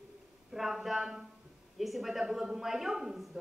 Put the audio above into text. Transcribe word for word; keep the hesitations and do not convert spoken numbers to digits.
Правда, если бы это было бы мое гнездо,